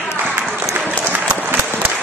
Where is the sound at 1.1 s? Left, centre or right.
Right.